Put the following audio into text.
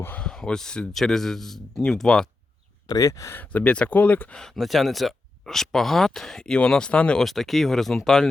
Ось через днів 2-3 заб'ється колик, натягнеться шпагат, і вона стане ось такий горизонтальний.